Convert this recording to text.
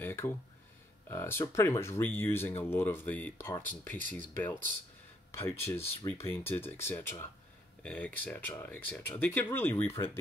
Echo. So pretty much reusing a lot of the parts and pieces, belts, pouches, repainted, etc., etc., etc. They could really reprint.